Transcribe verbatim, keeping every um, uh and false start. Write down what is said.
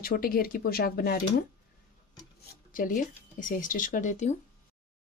छोटे घेर की पोशाक बना रही हूँ। चलिए इसे स्टिच कर देती हूँ।